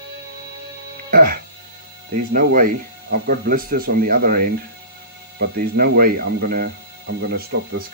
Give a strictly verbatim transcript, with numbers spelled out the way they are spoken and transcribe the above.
Ah, there's no way. I've got blisters on the other end, but there's no way I'm gonna I'm gonna stop this.